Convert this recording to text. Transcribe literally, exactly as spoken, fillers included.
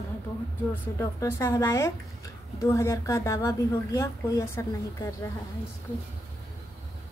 बहुत जोर से। डॉक्टर साहब आए, दो हज़ार का दवा भी हो गया, कोई असर नहीं कर रहा है इसको।